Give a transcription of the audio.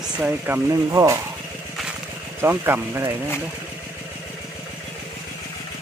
ใส่กำหนึ่งพอ สองกำก็ได้เด้อ